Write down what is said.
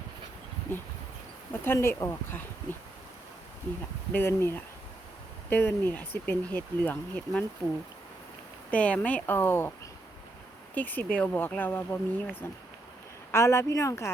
นี่บ่ทันได้ออกค่ะ นี่ นี่ล่ะ เดิ่นนี่ล่ะ เดิ่นนี่ล่ะสิเป็นเห็ดเหลือง เห็ดมันปู แต่ไม่ออก ทิกซี่เบลบอกเราว่าบ่มีว่าซั่น เอาละพี่น้องค่ะ